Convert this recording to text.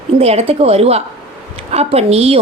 இந்த இடத்துக்கு வருவா. அப்போ நீயும்.